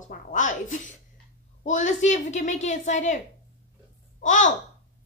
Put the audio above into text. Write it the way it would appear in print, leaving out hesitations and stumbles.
My life. Well, let's see if we can make it inside there. Oh!